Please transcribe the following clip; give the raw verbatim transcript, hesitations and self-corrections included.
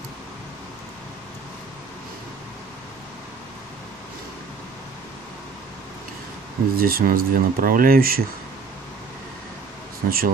Здесь у нас две направляющих. Сначала